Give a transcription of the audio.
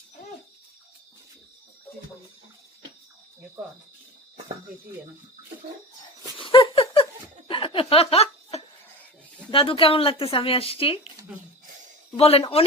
দাদু কেমন লাগতেছে আমি আসছি বলেন।